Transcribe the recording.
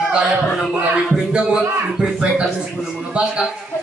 Kaya po ng mga libreng gamot, libreng vitamins po ng mga bata.